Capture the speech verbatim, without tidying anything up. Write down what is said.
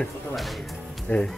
ことはないです。ええ。